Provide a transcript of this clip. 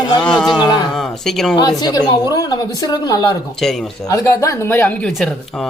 வச்சுங்களேன், சீக்கிரமா ஊறும், நம்ம விசிறதுக்கும் நல்லா இருக்கும். சரிங்க மாஸ்டர். அதுக்காக தான் இந்த மாதிரி அமுக்கி வச்சிடுறது.